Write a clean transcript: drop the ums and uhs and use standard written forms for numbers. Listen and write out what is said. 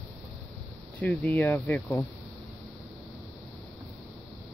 to the vehicle.